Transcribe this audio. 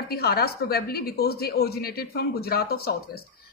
Pratiharas probably because they originated from Gujarat of south west.